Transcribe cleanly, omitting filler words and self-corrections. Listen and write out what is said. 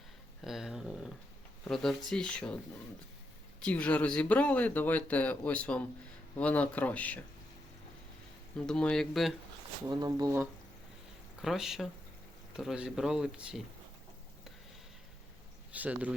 Продавці, що ті вже розібрали, давайте ось вам вона краща. Думаю, якби вона була краща, то розібрали б ці. Все, друзі.